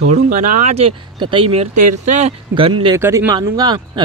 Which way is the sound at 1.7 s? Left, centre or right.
Right.